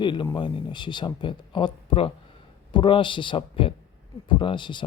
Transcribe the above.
Ilumbainina Sisampet Awat Pura Sisapet.